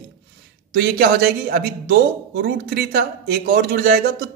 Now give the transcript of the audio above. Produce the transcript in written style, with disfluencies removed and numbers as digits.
तो ये क्या हो जाएगी, अभी 2 √3 था, एक और जुड़ जाएगा तो।